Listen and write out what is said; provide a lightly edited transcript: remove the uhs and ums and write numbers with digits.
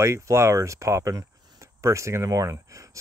White flowers popping first thing in the morning.